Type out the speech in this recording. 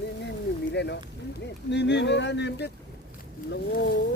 นี่มีเลยเนาะ นี่ นี่ นี่ นี่ นี่ โอ้